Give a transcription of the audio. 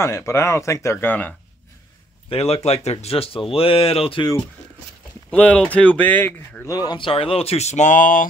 On it, but I don't think they're gonna. They look like they're just a little too big, or little, I'm sorry, a little too small.